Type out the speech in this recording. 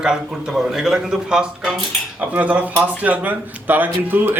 Collect করতে পারবেন। এগুলো কিন্তু ফার্স্ট কাম, আপনারা যারা ফার্স্টে আসবেন তারা কিন্তু।